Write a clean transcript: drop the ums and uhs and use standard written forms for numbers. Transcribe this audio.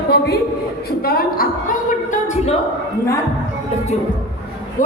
কবি, সুতরাং আত্মমূর্ত ছিল ওনার।